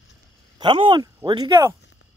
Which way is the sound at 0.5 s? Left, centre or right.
Right.